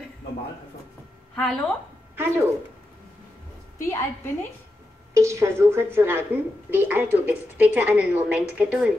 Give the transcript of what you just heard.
Normal einfach. Hallo? Hallo. Wie alt bin ich? Ich versuche zu raten, wie alt du bist. Bitte einen Moment Geduld.